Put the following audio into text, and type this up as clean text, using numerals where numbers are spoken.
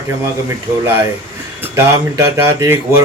पाठीमागं मी ठेवला आहे. 10 मिनटाच्या आत एक वर.